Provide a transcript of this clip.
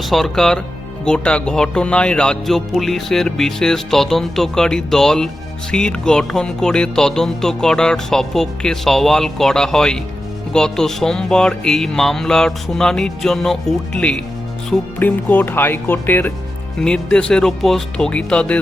সরকার। গোটা ঘটনায় রাজ্য পুলিশের বিশেষ তদন্তকারী দল সিট গঠন করে তদন্ত করার সপক্ষে সওয়াল করা হয়। গত সোমবার এই মামলার শুনানির জন্য উঠলে সুপ্রিম কোর্ট হাইকোর্টের নির্দেশের ওপর স্থগিতাদেশ।